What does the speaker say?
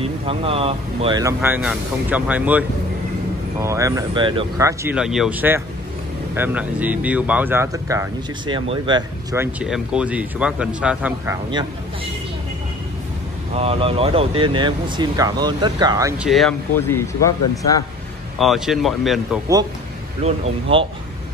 9 tháng 10 năm 2020. Em lại về được khá chi là nhiều xe. Em lại review báo giá tất cả những chiếc xe mới về cho anh chị em, cô dì, chú bác gần xa tham khảo nhé. Lời nói đầu tiên thì em cũng xin cảm ơn tất cả anh chị em, cô dì, chú bác gần xa ở trên mọi miền Tổ quốc luôn ủng hộ.